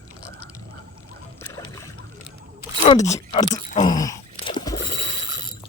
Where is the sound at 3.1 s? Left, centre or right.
Left.